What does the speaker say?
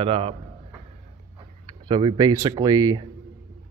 Up. So we basically